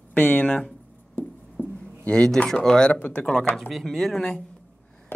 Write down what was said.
Pena. E aí, era para eu ter colocado de vermelho, né?